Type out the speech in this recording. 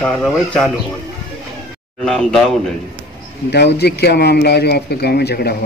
कार्रवाई चालू हो। मेरा नाम दाऊद है जी। दाऊद जी, क्या मामला जो आपके गांव में झगड़ा हुआ?